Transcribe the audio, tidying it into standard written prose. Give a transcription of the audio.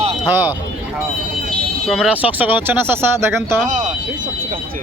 হ্যাঁ, ক্যামেরা চকচকা হচ্ছে না চাচা, দেখেন তো।